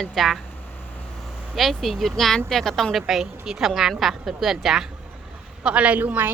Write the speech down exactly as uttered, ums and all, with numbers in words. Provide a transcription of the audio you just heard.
จ้ะ ยายสีหยุดงานแต่ก็ต้องได้ไปที่ทำงานค่ะ เพื่อนๆจ้ะ เพราะอะไรรู้ไหม